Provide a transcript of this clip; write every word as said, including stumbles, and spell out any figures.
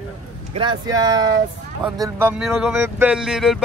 Gracias. Guarda il bambino com'è bellino il